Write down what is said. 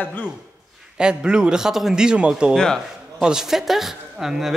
AdBlue. AdBlue, dat gaat toch in dieselmotoren? Ja. Wat is vettig. En